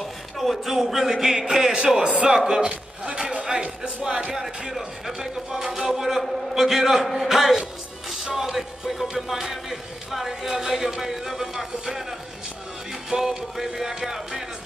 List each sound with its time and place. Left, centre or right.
0.0 s speech: centre; by 4.3 s right
4.3 s music: centre
10.5 s music: centre